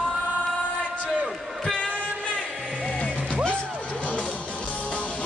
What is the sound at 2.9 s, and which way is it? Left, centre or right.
Music, left.